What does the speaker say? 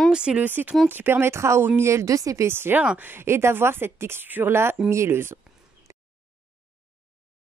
C'est le citron qui permettra au miel de s'épaissir et d'avoir cette texture-là mielleuse.